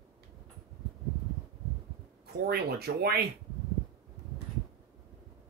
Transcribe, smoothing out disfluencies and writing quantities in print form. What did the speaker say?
Corey LaJoie.